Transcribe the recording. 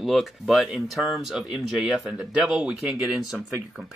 Look. But in terms of MJF and the Devil, we can get in some figure